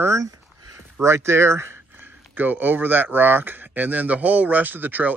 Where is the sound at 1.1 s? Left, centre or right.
Right.